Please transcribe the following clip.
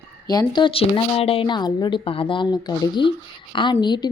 ఎంతో చిన్నవాడైన అల్లుడి పాదాలను కడిగి ఆ నీటిని.